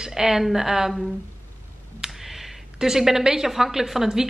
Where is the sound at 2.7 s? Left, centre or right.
Centre.